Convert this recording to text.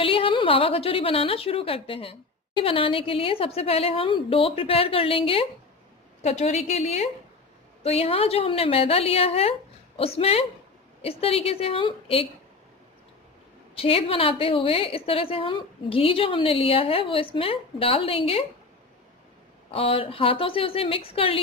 चलिए हम मावा कचौरी बनाना शुरू करते हैं। बनाने के लिए सबसे पहले हम डो प्रिपेयर कर लेंगे कचौरी के लिए। तो यहाँ जो हमने मैदा लिया है उसमें इस तरीके से हम एक छेद बनाते हुए इस तरह से हम घी जो हमने लिया है वो इसमें डाल देंगे और हाथों से उसे मिक्स कर।